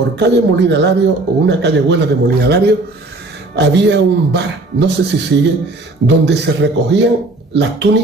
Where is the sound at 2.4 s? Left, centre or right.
Right.